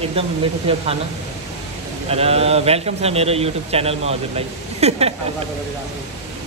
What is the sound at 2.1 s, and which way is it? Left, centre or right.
A man's voice, centre.